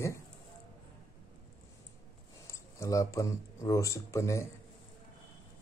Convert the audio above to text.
याला आपण व्यवस्थितपणे.